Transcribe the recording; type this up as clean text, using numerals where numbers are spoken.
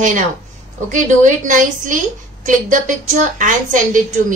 Now, okay, do it nicely, click the picture and send it to me.